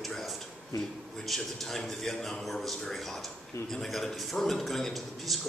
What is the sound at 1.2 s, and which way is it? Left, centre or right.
A man's voice, centre.